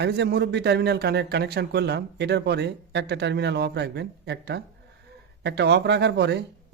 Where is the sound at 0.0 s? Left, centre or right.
Right.